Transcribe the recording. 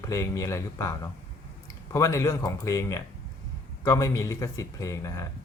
เพลงมีอะไรหรือเปล่าเนาะ เพราะว่าในเรื่องของเพลงเนี่ย ก็ไม่มีลิขสิทธิ์เพลงนะฮะ